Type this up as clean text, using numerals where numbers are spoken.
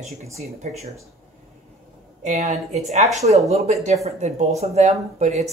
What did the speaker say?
As you can see in the pictures. And it's actually a little bit different than both of them, but it's